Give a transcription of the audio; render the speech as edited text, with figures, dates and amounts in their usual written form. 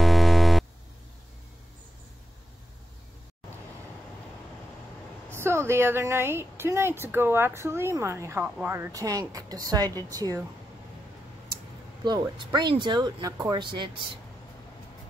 So the other night, 2 nights ago actually, my hot water tank decided to blow its brains out, and of course it's